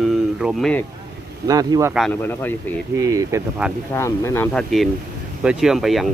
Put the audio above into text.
รมเมฆ หน้าที่ว่าการอำเภอนครชัยศรีที่เป็นสะพานที่ข้ามแม่น้ำท่าจีนเพื่อเชื่อมไปยัง